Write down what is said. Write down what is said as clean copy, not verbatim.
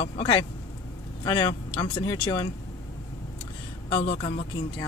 Okay. I know. I'm sitting here chewing. Oh, look, I'm looking down.